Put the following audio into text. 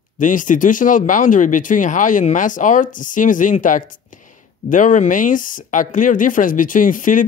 The institutional boundary between high and mass art seems intact. There remains a clear difference between Philip